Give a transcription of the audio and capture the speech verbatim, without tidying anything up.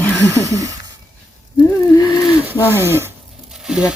รอให้เดือด